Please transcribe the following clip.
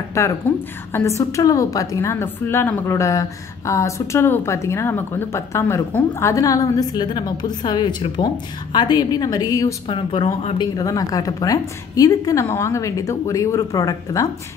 கரெக்டாக இருக்கும். அந்த சுற்றளவு பார்த்திங்கன்னா அந்த ஃபுல்லாக நம்மளோட சுற்றளவு பார்த்திங்கன்னா நமக்கு வந்து பத்தாமல் இருக்கும். அதனால வந்து சிலது நம்ம புதுசாகவே வச்சுருப்போம். அதை எப்படி நம்ம ரீயூஸ் பண்ண போகிறோம் அப்படிங்கிறத நான் காட்ட போகிறேன். இதுக்கு நம்ம வாங்க வேண்டியது ஒரே ஒரு ப்ராடக்ட் தான்.